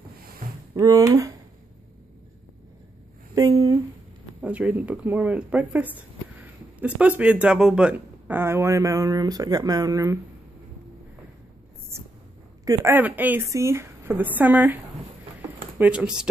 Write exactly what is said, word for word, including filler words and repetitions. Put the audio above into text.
Room. Bing. I was reading Book of Mormon at breakfast. It's supposed to be a double, but I wanted my own room, so I got my own room. It's good. I have an A C for the summer, which I'm still